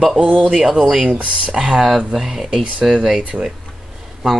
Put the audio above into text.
But all the other links have a survey to it. My